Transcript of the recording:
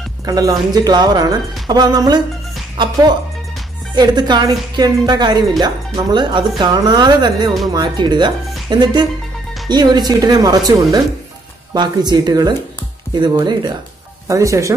കണ്ടല്ലോ, 5 ക്ലാവറാണ്. അപ്പോൾ നമ്മൾ അപ്പോൾ എടുത്ത് കാണിക്കേണ്ട കാര്യമില്ല, നമ്മൾ അത് കാണാതെ തന്നെ ഒന്ന് മാറ്റിയിടുക. എന്നിട്ട് ഈ ഒരു ചീട്ടിനെ മറച്ചുകൊണ്ട് ബാക്കി ചീട്ടുകൾ ഇതുപോലെ ഇടുക. അതിനുശേഷം